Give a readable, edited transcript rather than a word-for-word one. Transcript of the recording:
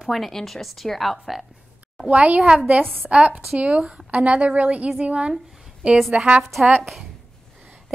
Point of interest to your outfit. While you have this up too, another really easy one is the half tuck.